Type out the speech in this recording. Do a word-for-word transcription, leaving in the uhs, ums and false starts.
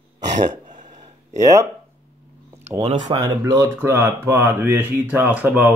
Yep. I want to find the blood clot part where she talks about.